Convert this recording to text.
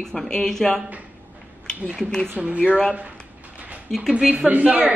From Asia, you could be from Europe, you could be from here.